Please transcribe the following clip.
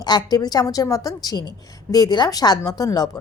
1 table চামচের মতন চিনি, দিয়ে দিলাম স্বাদ মতন লবণ।